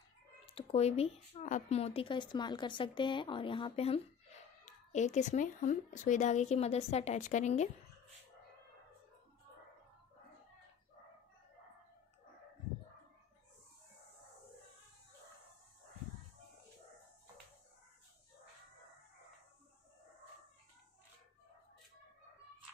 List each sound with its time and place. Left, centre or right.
0.5 s speech: left